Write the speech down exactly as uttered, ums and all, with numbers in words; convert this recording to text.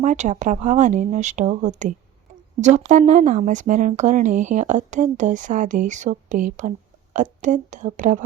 नामाच्या प्रभावाने नष्ट होते. झोपताना नामस्मरण करणे हे अत्यंत साधे, सोपे पण अत्यंत प्रभावी.